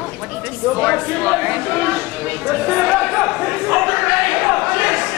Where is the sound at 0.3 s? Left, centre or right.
Right.